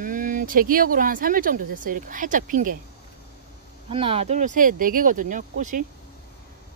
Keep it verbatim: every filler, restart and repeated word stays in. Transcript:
음, 제 기억으로 한 삼 일 정도 됐어요. 이렇게 활짝 핀 게. 하나, 둘, 셋, 네 개거든요, 꽃이.